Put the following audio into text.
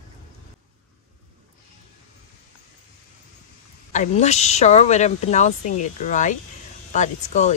I'm not sure whether I'm pronouncing it right, but it's called